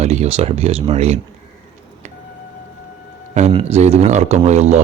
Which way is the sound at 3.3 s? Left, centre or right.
Right.